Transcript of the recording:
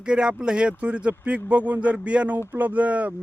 शेतकरी आपलं हे तुरीचं पीक बघून जर बियाणं उपलब्ध.